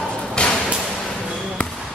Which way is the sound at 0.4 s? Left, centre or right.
Left.